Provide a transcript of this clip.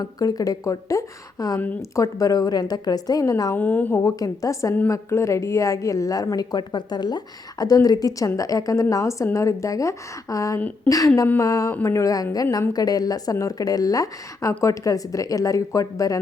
ಮಕ್ಕಳ ಕಡೆ ಕೊಟ್ಟು ಕೊಟ್ಟು ಬರೋವ್ರಿ ಅಂತ ಕಳಿಸ್ದೆ. ಇನ್ನು ನಾವು ಹೋಗೋಕ್ಕಿಂತ ಸಣ್ಣ ಮಕ್ಕಳು ರೆಡಿಯಾಗಿ ಎಲ್ಲರ ಮನೆಗೆ ಕೊಟ್ಟು ಬರ್ತಾರಲ್ಲ, ಅದೊಂದು ರೀತಿ ಚಂದ. ಯಾಕಂದ್ರೆ ನಾವು ಸಣ್ಣವರಿದ್ದಾಗ ನಮ್ಮ ಮನೆಯೊಳಗೆ ಹಂಗೆ ನಮ್ಮ ಕಡೆ ಎಲ್ಲ ಸಣ್ಣವ್ರ ಕಡೆ ಎಲ್ಲ ಕೊಟ್ಟು ಕಳಿಸಿದ್ರು, ಎಲ್ಲರಿಗೂ ಕೊಟ್ಟು ಬರ.